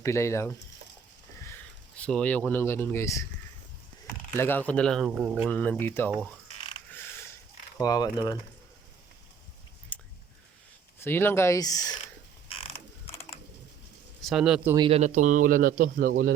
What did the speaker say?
Pilay lang. So ayaw ko ng ganun, guys. Alagaan ko na lang hanggang nandito ako. Kawawa naman. So yun lang, guys. Sana tumila na tong ulan na to. Nag-ulan.